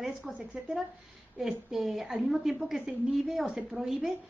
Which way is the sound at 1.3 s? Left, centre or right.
Centre.